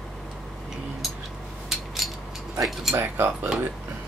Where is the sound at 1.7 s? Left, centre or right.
Centre.